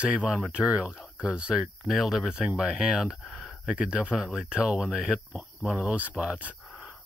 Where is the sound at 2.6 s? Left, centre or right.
Centre.